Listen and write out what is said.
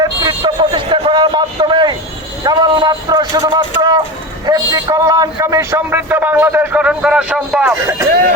নেতৃত্ব প্রতিষ্ঠা করার মাধ্যমেই কেবলমাত্র শুধুমাত্র একটি কল্যাণকামী সমৃদ্ধ বাংলাদেশ গঠন করা সম্ভব।